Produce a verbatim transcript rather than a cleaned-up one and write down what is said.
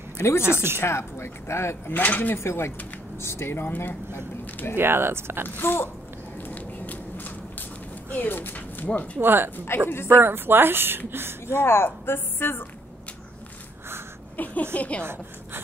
And it was just a tap like that. Imagine if it like stayed on there. That'd been bad. Yeah, that's bad. Ew. What? What? I can just, burnt like, flesh? Yeah, the sizzle. Ew.